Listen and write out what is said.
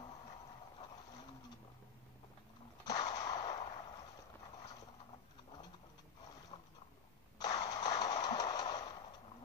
(no speech)